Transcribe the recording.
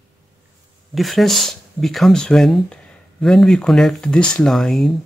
Difference becomes when we connect this line